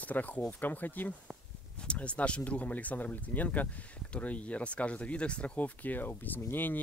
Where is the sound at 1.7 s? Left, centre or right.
Centre.